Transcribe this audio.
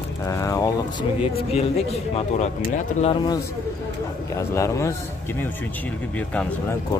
Oldi qismiga yetib keldik. Motor akkumulyatorlarimiz, gazlarimiz 2003-yilgi birkamiz bilan.